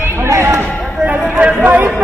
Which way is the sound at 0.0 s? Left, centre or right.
Right.